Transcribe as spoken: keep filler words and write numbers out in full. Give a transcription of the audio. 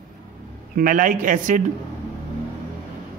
Maleic acid.